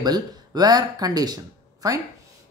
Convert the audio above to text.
Where condition. Fine.